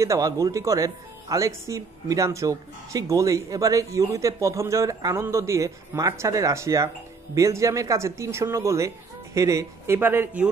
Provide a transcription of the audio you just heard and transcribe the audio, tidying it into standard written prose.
দেওয়া গোলটি করেন আলেক্সি মিরানচুক। সেই গোলেই এবারের ইউরোতে প্রথম জয়ের আনন্দ দিয়ে মাঠ ছাড়ে রাশিয়া। বেলজিয়ামের কাছে 3-0 গোলে হেরে এবারের।